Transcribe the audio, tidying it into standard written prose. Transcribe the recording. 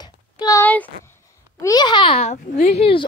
Guys, we have, this is